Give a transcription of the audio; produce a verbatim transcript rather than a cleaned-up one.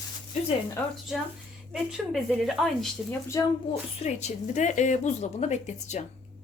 Üzerini örteceğim ve tüm bezeleri aynı işlemi yapacağım. Bu süre içinde de e, buzdolabında bekleteceğim.